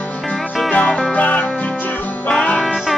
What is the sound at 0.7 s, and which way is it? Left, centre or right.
Music, left.